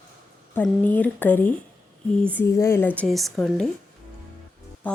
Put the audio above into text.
Paneer curry ఈజీగా ఇలా చేసుకోండి.